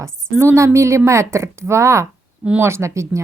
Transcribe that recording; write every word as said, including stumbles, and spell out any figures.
Ну, на міліметр два можна підняти.